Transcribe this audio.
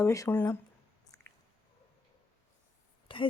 শুনলাম। তাই।